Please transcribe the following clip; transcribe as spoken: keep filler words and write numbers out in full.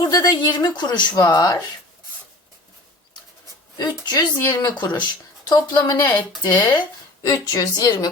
Burada da yirmi kuruş var. üç yüz yirmi kuruş. Toplamı ne etti? üç yüz yirmi.